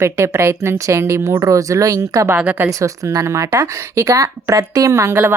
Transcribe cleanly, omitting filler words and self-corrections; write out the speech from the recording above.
పెట్టే ప్రయత్నం చేయండి. 3 రోజుల్లో ఇంకా బాగా కలిసి వస్తుందన్నమాట. ఇక ప్రతి మంగళవారం.